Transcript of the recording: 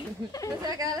No se va a quedar.